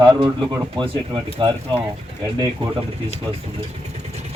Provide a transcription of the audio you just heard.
తారు రోడ్లు కూడా పోసేటువంటి కార్యక్రమం ఎన్డీఏ కూటమి తీసుకొస్తుంది.